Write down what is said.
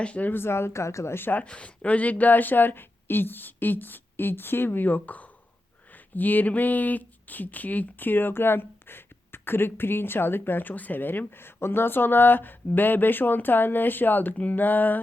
Arkadaşlarımızı aldık arkadaşlar. Öncelikle arkadaşlar 2 2 yok. 20 kilogram kırık pirinç aldık. Ben çok severim. Ondan sonra B5-10 tane şey aldık.